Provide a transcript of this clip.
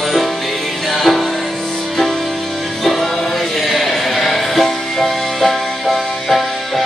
Be nice. Oh yeah.